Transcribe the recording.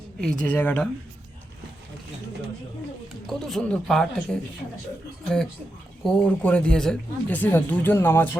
এই যে জায়গাটা কত সুন্দর পাহাড়টাকে মানে কোর করে দিয়েছে। বেশি না, দুজন নামাজ।